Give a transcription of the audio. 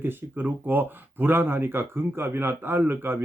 시끄럽고 불안하니까 금값이나 달러값이.